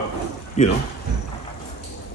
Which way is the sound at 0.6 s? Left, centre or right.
Centre.